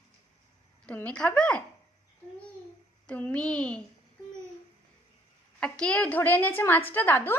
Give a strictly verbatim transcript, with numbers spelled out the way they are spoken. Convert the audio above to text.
তুমি খাবে? তুমি। আর কে ধরে এনেছে মাছটা? দাদু?